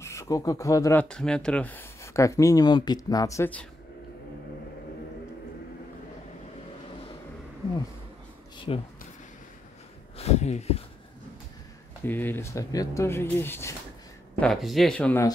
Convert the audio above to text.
Сколько квадрат метров? Как минимум 15. Ну, все. И велосипед тоже есть. Так, здесь у нас.